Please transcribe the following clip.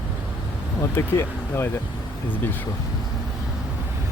От такі, давайте збільшу.